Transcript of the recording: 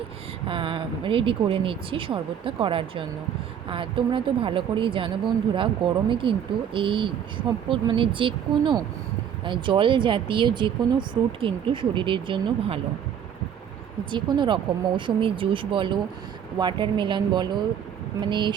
Ready করে নিচ্ছি শরবতটা করার জন্য। আর তোমরা তো ভালো করেই জানো বন্ধুরা, গরমে কিন্তু এই সব মানে যে কোনো জল জাতীয় যে কোনো ফ্রুট কিন্তু শরীরের জন্য ভালো। যে কোনো রকম মৌসুমি জুস বলো, ওয়াটারমেলন বলো, মানে।